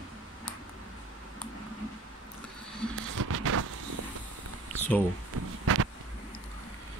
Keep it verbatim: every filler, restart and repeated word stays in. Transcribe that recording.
So.